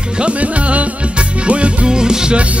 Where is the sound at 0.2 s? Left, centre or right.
Right.